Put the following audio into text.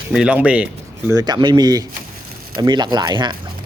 มีร่องเบรกหรือจะไม่มี แต่มีหลากหลายฮะ